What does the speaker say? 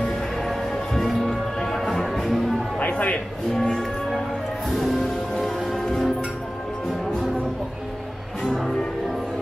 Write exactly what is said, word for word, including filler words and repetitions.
Ahí está bien.